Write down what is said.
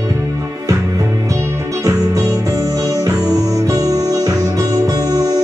(no speech)